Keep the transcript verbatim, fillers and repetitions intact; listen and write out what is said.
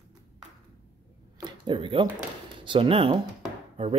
There we go. So now our